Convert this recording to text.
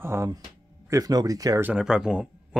If nobody cares, then I probably won't.